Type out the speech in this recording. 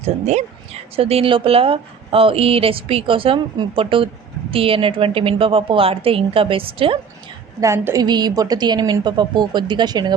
So దీని లోపల ఈ రెసిపీ కోసం పొట్టు తీయనటువంటి మినపపప్పు వాడితే ఇంకా బెస్ట్. దాంతో ఇవి పొట్టు తీయని మినపపప్పు, కొద్దిగా శనగ.